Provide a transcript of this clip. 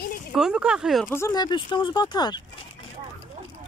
Gömük akıyor kızım, hep üstümüz batar.